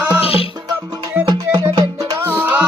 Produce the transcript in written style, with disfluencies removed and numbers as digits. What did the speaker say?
పప్పు చేరితేనే వెన్నెలా.